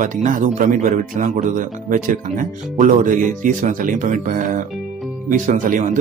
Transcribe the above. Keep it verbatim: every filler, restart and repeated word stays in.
பார்த்தீங்கன்னா அதுவும் பிரமிட் வடிவத்தில் தான் கொடுத்து வச்சிருக்காங்க. உள்ள ஒரு ஈஸ்வரன் சிலையும் பிரமிட் ஈஸ்வரன் சிலையும் வந்து.